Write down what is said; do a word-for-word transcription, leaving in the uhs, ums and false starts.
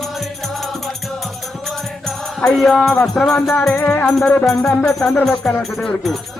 అయ్యో వస్త్రమందారే అందరూ దండం పెట్టి అందరూ మొక్కలు దేవుడికి.